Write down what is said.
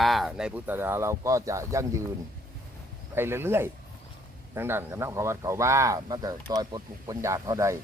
ในพุทธศาสนาเราก็จะยั่งยืน ไปเรื่อยๆ ดังนั้นกันเฮาเข้าวัดเข้าวา มันก็ซอยปลดทุกข์ปลดยากเฮาได้